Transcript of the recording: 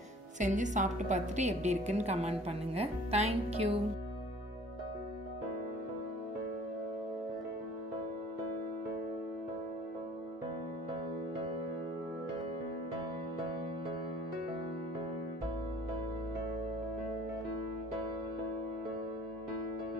செஞ்சு சாப்பிட்டு பார்த்துட்டு எப்படி இருக்குன்னு கமெண்ட் பண்ணுங்கள். Thank you.